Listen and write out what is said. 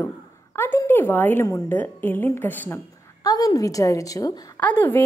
അതിന്റെ വായിലുമുണ്ട് എല്ലിൻ കഷ്ണം. അവൻ വിചാരിച്ചു അത്.